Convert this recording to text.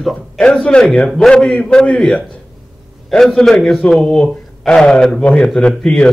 Än så länge, vad vi vet. Än så länge så är, vad heter det,